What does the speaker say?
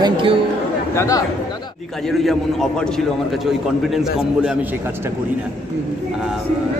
Thank you. দাদা। কাজেরও যেমন offer ছিল আমার কাছে, ওই কনফিডেন্স কম বলে আমি সেই কাজটা করি না।